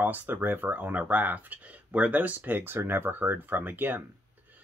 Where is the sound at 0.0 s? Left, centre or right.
Right.